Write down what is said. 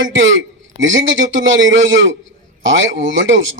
అంటే నిజంగా చెప్తున్నాను, ఈరోజు అంటే.